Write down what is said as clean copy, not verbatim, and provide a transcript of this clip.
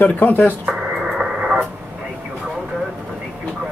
The contest.